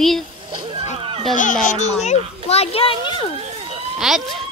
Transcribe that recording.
With the lemon. Wajahnya. At.